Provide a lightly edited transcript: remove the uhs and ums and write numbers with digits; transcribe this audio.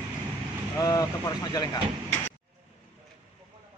Ke Polres Majalengka.